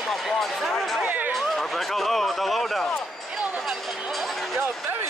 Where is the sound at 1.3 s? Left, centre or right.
Centre.